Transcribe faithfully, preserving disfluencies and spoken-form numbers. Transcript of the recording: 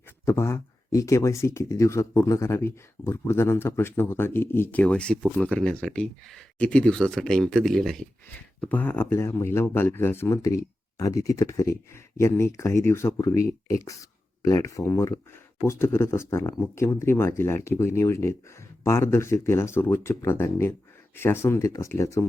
तर पहा, ई के Y C किती दिवसात पूर्ण करावी? भरपूर जणांचा प्रश्न होता की ई के वाय सी पूर्ण करण्यासाठी किती दिवसाचा टाईम तर दिलेला आहे. तर पहा, आपल्या महिला व बालविकास मंत्री आदिती तटकरे यांनी काही दिवसापूर्वी एक्स प्लॅटफॉर्मवर पोस्ट करत असताना मुख्यमंत्री माझी लाडकी बहीण योजनेत पारदर्शकतेला सर्वोच्च प्राधान्य शासन देत असल्याचं.